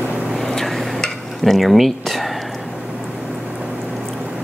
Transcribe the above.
And then your meat.